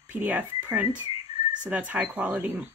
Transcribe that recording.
PDF print. So that's high quality.